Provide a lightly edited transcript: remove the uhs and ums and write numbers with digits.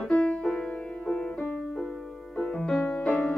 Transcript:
(no speech)